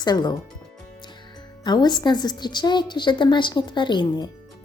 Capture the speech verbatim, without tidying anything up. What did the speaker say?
Село. А ось нас зустрічають уже домашні тварини.